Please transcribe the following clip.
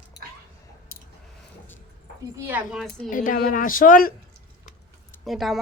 এটা আমার আসন, এটা আমার।